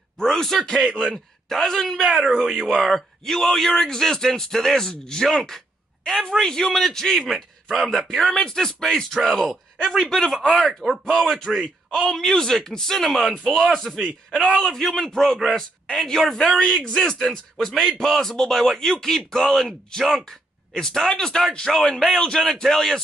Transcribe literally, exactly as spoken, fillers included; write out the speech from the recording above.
Bruce or Caitlyn, doesn't matter who you are, you owe your existence to this junk. Every human achievement, from the pyramids to space travel, every bit of art or poetry, all music and cinema and philosophy, and all of human progress, and your very existence was made possible by what you keep calling junk. It's time to start showing male genitalia.